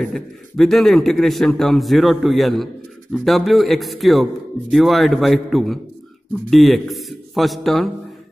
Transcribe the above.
Within the integration term 0 to L, wx cube divided by 2 dx. First term.